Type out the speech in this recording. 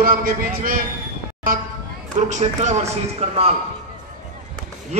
के बीच में कुरुक्षेत्र वर्सेस करनाल।